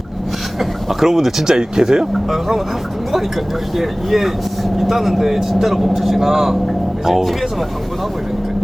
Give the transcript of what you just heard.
아, 그런 분들 진짜 계세요? 아, 한번 궁금하니까요. 이게 있다는데 진짜로 멈춰지나. 이제 어우. TV에서만 광고도 하고 이러니까요.